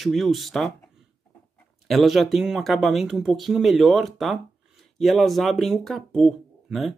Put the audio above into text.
Wheels, tá? Ela já tem um acabamento um pouquinho melhor, tá? E elas abrem o capô, né?